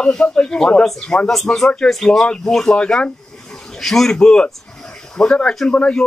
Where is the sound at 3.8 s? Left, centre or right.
Centre; by 6.0 s left.